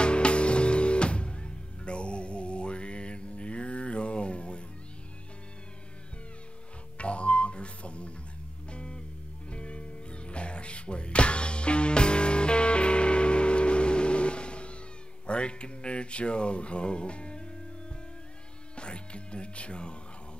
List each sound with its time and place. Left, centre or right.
0.0 s music: left
7.0 s music: left
15.2 s a sound: left
18.8 s music: left